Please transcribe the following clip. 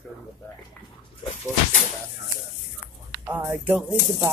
Go to the back. Go to the bathroom. Don't leave the bathroom.